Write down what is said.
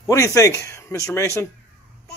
What do you think, Mr. Mason?